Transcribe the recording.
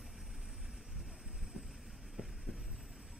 (no speech)